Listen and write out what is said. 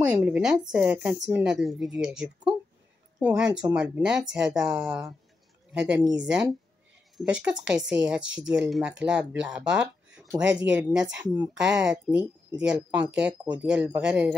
المهم البنات كنتمنى هذا الفيديو يعجبكم. وها نتوما البنات هذا ميزان باش كتقيسي هادشي ديال الماكلة بالعبار. وهذه البنات حمقاتني ديال البانكيك وديال البغريره.